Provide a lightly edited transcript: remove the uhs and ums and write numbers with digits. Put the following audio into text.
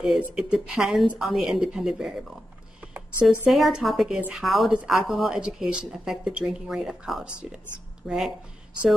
is it depends on the independent variable. So say our topic is how does alcohol education affect the drinking rate of college students, right? So